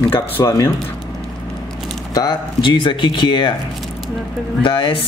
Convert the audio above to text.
Encapsulamento, tá? Diz aqui que é da